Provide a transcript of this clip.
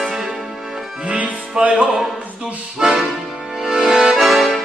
И споем с душой.